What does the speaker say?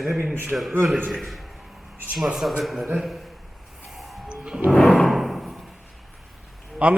Binmişler öylece. Hiç masraf etmeden.